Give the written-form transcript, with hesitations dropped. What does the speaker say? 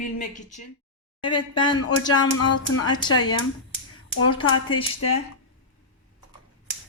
Bilmek için. Evet, ben ocağımın altını açayım. Orta ateşte.